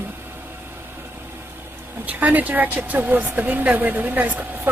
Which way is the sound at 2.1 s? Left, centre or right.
Right.